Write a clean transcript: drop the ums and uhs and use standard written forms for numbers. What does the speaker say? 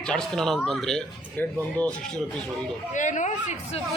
ಚಾಟ್ಸ್ ತಿನ್ನೋಣ ಅಂತ ಬಂದರೆ ಪ್ಲೇಟ್ ಬಂದು 60 ರುಪೀಸ್ ಒಂದು. ಏನು 6.